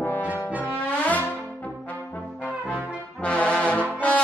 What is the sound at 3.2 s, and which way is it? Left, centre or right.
Brass instrument, left.